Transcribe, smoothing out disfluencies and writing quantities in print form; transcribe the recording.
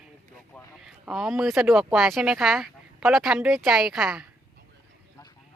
อ๋อ มือสะดวกกว่าใช่ไหมคะ เพราะเราทำด้วยใจค่ะ